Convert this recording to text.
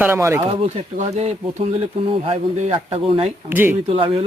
আসসালামু আলাইকুম। আবার বলছি একটা কথা যে প্রথম দিলে কোনো ভাই বন্ধু এই 8টা গরু নাই, সীমিত লাভে হলো।